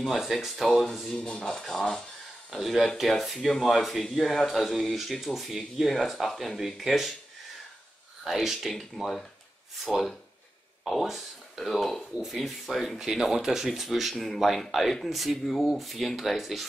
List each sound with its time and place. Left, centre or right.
0.0 s speech: centre
1.0 s speech: centre
2.5 s speech: centre
3.3 s speech: centre
3.6 s speech: centre
8.2 s speech: centre